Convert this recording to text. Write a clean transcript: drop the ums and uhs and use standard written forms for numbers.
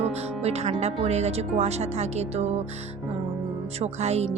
ওই ঠান্ডা পড়ে গেছে, কুয়াশা থাকে তো শোকায়নি।